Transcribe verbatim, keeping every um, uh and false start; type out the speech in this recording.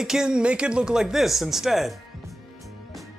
Can make it look like this instead.